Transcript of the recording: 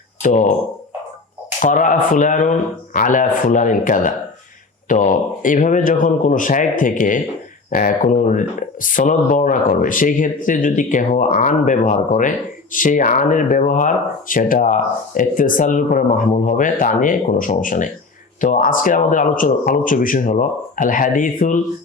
তো করা ফুলানুন আলা ফুলানিন কাদা। তো এইভাবে যখন কোনো শায়েখ থেকে কোনো সনদ বর্ণনা করবে, সেই ক্ষেত্রে যদি কেহ আন ব্যবহার করে, সেই আনের ব্যবহার সেটা ইত্তেসালের উপরে মাহমুল হবে, তা নিয়ে কোনো সমস্যা নেই। তো আজকে আমাদের আলোচ্য বিষয় হলো আল হাদিসুল।